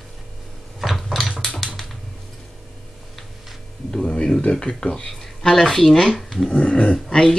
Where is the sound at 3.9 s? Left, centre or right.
Left.